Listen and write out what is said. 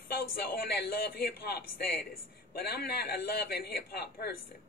Folks are on that love hip hop status, but I'm not a love and hip hop person.